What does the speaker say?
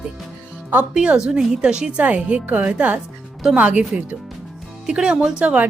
अप्पी अजूनही तशीच आहे हे कळताच तो मागे फिरतो. तिकडे अमोलचा.